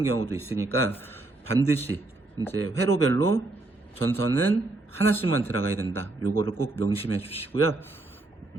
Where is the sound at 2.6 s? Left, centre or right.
Right.